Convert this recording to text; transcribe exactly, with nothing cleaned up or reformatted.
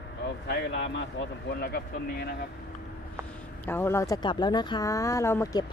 เราใช้เวลามาพอสมควรแล้วครับต้นนี้นะครับ เดี๋ยวเราจะกลับแล้วนะคะ เรามาเก็บ